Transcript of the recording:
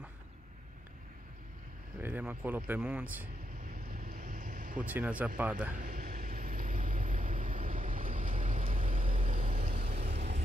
Vedem acolo pe munți puțină zăpadă.